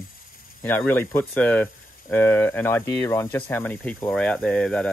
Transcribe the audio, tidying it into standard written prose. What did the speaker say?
You know, it really puts an idea on just how many people are out there that